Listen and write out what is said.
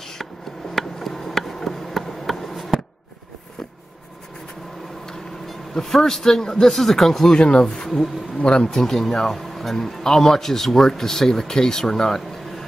The first thing, this is the conclusion of what I'm thinking now, and how much is worth to save a case or not.